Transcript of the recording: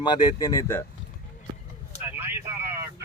विमा देत नाही तर. नाही सर.